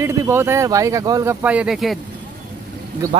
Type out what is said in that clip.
भीड़ भी बहुत है यार। भाई का गोलगप्पा ये देखिए।